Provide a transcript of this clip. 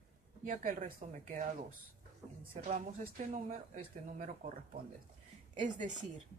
Y acá el resto me queda 2. Encerramos este número, este número corresponde a este. Es decir,